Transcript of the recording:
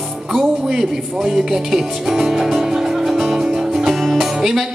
Go away before you get hit. He meant